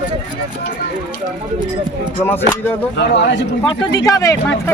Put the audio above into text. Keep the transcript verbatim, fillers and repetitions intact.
কত দিতে হবে?